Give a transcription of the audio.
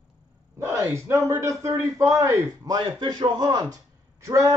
Nice. Number to 35, my official haunt. Draft.